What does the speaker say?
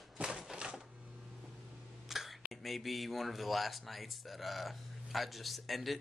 It may be one of the last nights that I just end it.